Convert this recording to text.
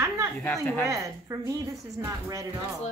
I'm not feeling red. For me, this is not red at all.